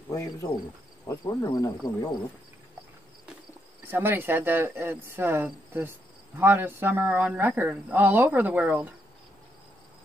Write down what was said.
Wave is over. I was wondering when that was going to be over. Somebody said that it's the hottest summer on record all over the world.